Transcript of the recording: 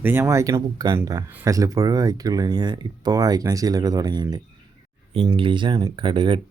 ഇത് ഞാൻ വായിക്കണ ബുക്കാണ് കേട്ടോ, വല്ലപ്പോഴും വായിക്കുള്ളൂ. എനിക്ക് ഇപ്പോൾ വായിക്കണ ശീലമൊക്കെ തുടങ്ങിയിട്ടുണ്ട്. ഇംഗ്ലീഷാണ്, കടുകട്ടി.